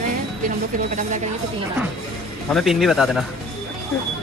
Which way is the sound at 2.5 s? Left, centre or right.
Centre.